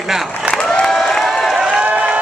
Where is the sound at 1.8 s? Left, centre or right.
Right.